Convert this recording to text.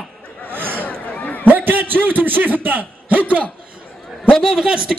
وكتجي وتمشي في الدار هكا، وما بغاتش.